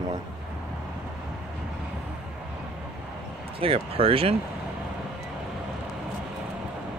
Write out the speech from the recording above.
It's like a Persian.